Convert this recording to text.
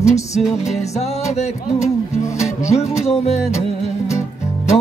Vous seriez avec nous, je vous emmène.